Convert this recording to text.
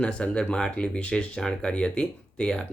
સંદર્ભમાં આટલી વિશેષ જાણકારી હતી તે આપ.